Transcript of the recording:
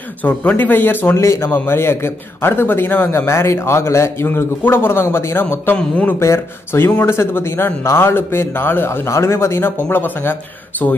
So 25 years only நம்ம மரியாக்கு. அடுத்து பார்த்தீங்கன்னா இவங்க மேரிட் ஆகலை. இவங்களுக்கு கூட பிறந்தவங்க பார்த்தீங்கன்னா மொத்தம் 3 பேர். ஸோ இவங்களோட சேர்த்து பார்த்தீங்கன்னா 4 பேர், அது நாலுமே பார்த்தீங்கன்னா பொம்பளை பசங்க. ஸோ